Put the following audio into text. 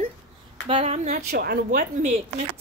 But I'm not sure. And what make me